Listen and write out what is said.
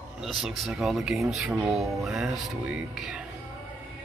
This looks like all the games from last week.